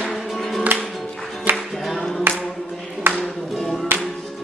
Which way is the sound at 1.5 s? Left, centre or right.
Right.